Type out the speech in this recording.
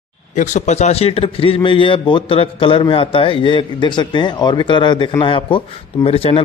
185 litre fridge में ये बहुत तरह के कलर में आता है, ये देख सकते हैं। और भी कलर अगर देखना है आपको तो मेरे चैनल।